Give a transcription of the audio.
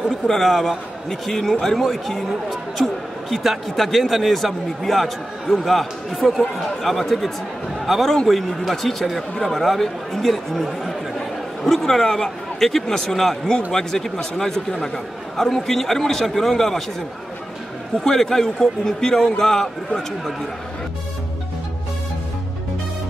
Uriko uraraba ni ikintu harimo ikintu kitagenda neza mu migwi yacu yo ngaha. Ifo ko abategetsi abarongoye imigwi bacicarira kugira barabe ingene imigwi iriko iragenda. Uriko uraraba équipe nationale, nk'ubu bagize équipe nationale izokina na Ghana, hari umukinyi ari muri championnat yo ngaha bashizemo, kukwereka yuko umupira wo ngaha uriko uracumbagira.